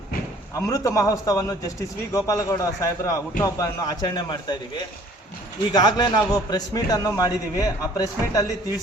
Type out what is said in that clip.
ಅಮೃತ ಮಹೋತ್ಸವವನ್ನು justice we Gopalagowda ಸಾಹೇಬರ ಹುಟ್ಟುಹಬ್ಬವನ್ನು ಆಚರಣೆ ಮಾಡ್ತಾ ಇದ್ದೀವಿ. ಈಗಾಗಲೇ ನಾವು ಪ್ರೆಸ್ ಮೀಟನ್ನು ಮಾಡಿದ್ದೀವಿ. ಆ ಪ್ರೆಸ್ ಮೀಟಲ್ಲಿ.